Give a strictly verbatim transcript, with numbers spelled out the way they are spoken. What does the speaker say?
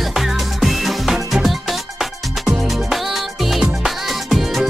Do you love me? I do.